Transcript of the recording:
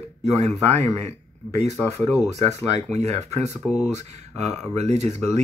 Your environment based off of those. That's like when you have principles, a religious belief.